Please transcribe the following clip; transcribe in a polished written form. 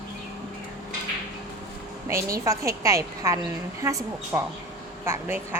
ใบนี้ฟักไข่ไก่1,056 ฟอง ฝากด้วยค่ะ